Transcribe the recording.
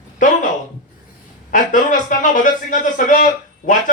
तरुण आहोत आणि तरुण असताना भगतसिंगाचं सगळं वाचन.